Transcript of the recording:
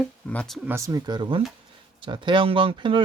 맞습니까, 여러분? 자, 태양광 패널.